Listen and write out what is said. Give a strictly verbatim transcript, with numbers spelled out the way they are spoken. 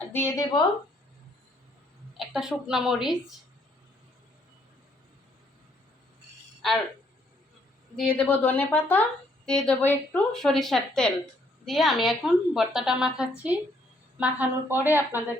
দিয়ে দেব একটা শুকনো মরিচ, আর দিয়ে দেব ধনে পাতা, দিয়ে দেবো একটু সরিষার তেল। দিয়ে আমি এখন ভর্তাটা মাখাচ্ছি। মাখানোর পরে আপনাদের।